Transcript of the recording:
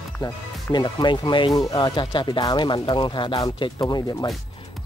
ណាមានតែក្មេងៗចាស់ចាស់ពីដើមឯងបានដឹងថាដើមចេកទុំនេះវាម៉េច។